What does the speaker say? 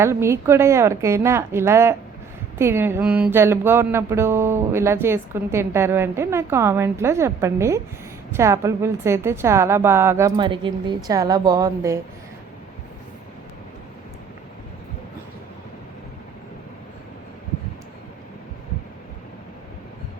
మీకు కూడా ఎవరికైనా ఇలా జలుబుగా ఉన్నప్పుడు ఇలా చేసుకుని తింటారు అంటే నాకు కామెంట్లో చెప్పండి. చేపల పులుసు అయితే చాలా బాగా మరిగింది, చాలా బాగుంది.